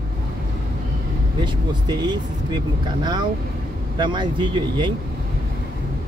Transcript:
Deixa o gostei aí, se inscreva no canal para mais vídeo aí, hein?